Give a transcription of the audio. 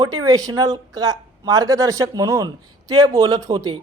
Motivational मार्गदर्शक म्हणून ते बोलत होते.